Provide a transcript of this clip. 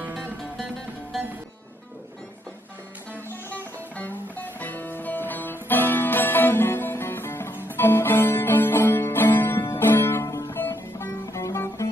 (no speech)